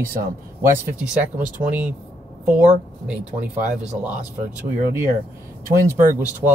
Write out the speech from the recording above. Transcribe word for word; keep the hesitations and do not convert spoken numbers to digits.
Some. West fifty-second was twenty-four, made twenty-five as a loss for a two-year-old year. Twinsburg was twelve.